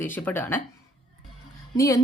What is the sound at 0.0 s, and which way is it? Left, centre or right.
Speech, centre.